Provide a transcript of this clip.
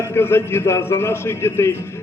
За діда, за наших дітей.